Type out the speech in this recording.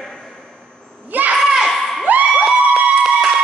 Yes! Woo!